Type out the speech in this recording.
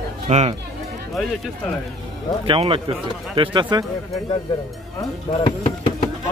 হ্যাঁ, কেমন লাগতেছে? টেস্ট আছে?